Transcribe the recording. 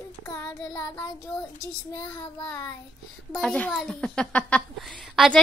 Car लाना जो जिसमें हवा आए, बड़ी वाली। अच्छा।